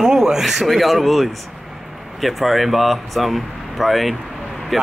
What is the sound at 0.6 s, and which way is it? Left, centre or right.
Speech, centre.